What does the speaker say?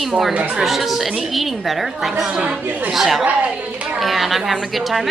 More nutritious and eating better thanks to Michelle. And I'm having a good time.